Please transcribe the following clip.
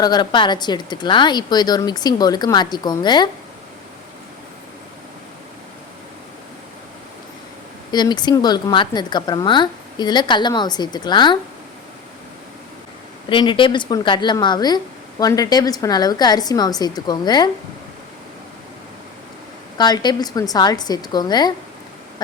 கொரகொரப்பாக அரைச்சி எடுத்துக்கலாம். இப்போ இது ஒரு மிக்சிங் பவுலுக்கு மாற்றிக்கோங்க. இதை மிக்சிங் பவுலுக்கு மாற்றினதுக்கப்புறமா இதில் கடல மாவு சேர்த்துக்கலாம். 2 டேபிள் ஸ்பூன் கடலை மாவு, 1.5 டேபிள் ஸ்பூன் அளவுக்கு அரிசி மாவு சேர்த்துக்கோங்க. 1/4 table spoon salt சேர்த்துக்கோங்க.